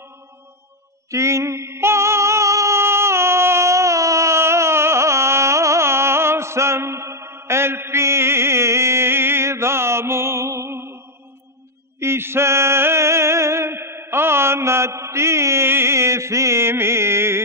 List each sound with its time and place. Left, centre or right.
1.1 s music: right
12.0 s music: right